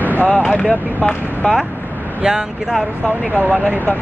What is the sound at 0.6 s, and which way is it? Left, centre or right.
Speech, centre.